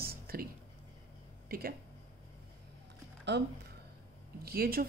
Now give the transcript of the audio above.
3, ठीक है। अब ये जो